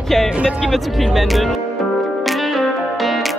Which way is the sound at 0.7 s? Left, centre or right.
Centre.